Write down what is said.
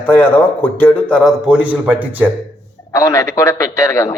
యాదవ కొట్టాడు, తర్వాత పోలీసులు పట్టించారు. అవును, అది కూడా పెట్టారు కదా.